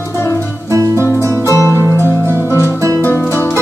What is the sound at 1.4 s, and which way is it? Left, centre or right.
Music, left.